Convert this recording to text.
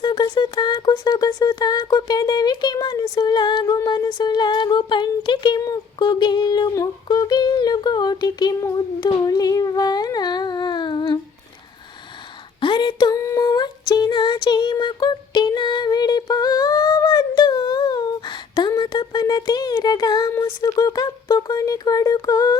సొగసు తాకు సొగసు తాకు పెదవికి మనసులాగు మనసులాగు పంటికి ముక్కు గిల్లు ముక్కు గిల్లు గోటికి ముద్దులివ్వనా. అరే తుమ్ము వచ్చినా చీమ కుట్టినా విడిపోవద్దు, తమ తపన తీరగా ముసుగు కప్పుకొని కొడుకో.